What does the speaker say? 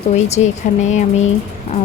তো এই যে এখানে আমি